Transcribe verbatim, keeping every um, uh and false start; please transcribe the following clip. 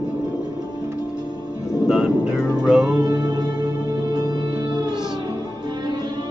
The thunder rolls.